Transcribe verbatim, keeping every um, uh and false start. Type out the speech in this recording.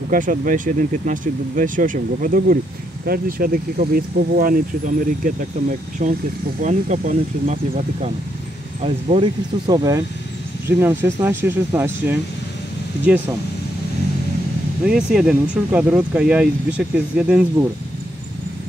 Łukasza dwadzieścia jeden, piętnaście do dwadzieścia osiem, głowa do góry. Każdy świadek Jehowy jest powołany przez Amerykę, tak samo jak ksiądz jest powołany kapłanem przez mafię Watykanu. Ale zbory Chrystusowe, Rzymian szesnaście szesnaście, gdzie są? No jest jeden, Urszulka, Dorotka, ja i Zbyszek, to jest jeden zbór.